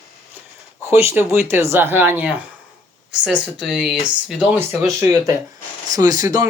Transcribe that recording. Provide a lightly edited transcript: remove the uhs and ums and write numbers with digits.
Хочете вийти за грані всесвіту і свідомості, розширити свою свідомість.